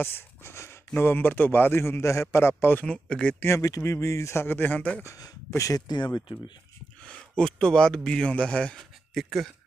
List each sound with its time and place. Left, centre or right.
0.0 s a sound: left
0.9 s a man's voice: left
2.8 s speech: centre
3.4 s speech: left
4.4 s speech: left
5.0 s speech: left
7.0 s speech: centre
8.8 s speech: centre